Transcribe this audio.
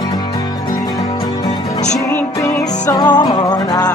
Cheapy summer night.